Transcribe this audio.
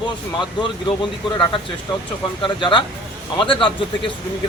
মারধর গৃহবন্দী করে রাখার চেষ্টা হচ্ছে ওখানকার যারা আমাদের রাজ্য থেকে শ্রমিকরা।